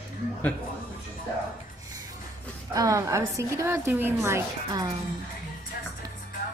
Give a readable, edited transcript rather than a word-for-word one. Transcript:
I was thinking about doing like,